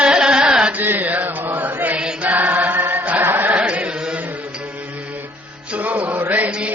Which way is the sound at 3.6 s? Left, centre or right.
Centre.